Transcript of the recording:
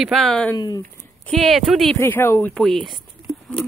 Pan, ki je tudi prišel pojest.